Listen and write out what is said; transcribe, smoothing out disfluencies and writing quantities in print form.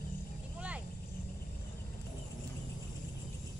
Dimulai.